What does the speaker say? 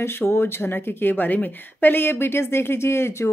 Show झनक के बारे में। पहले ये बीटीएस देख लीजिए जो।